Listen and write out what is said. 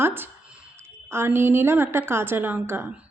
আর নিয়ে নিলাম একটা কাঁচা লঙ্কা।